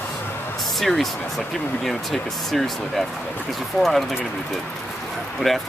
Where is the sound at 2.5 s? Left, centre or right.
Centre.